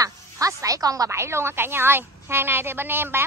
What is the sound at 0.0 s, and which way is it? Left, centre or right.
Music, right.